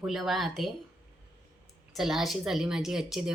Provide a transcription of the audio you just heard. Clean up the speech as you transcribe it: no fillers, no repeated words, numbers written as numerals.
फुलं वाहते. चला, अशी झाली माझी आजची.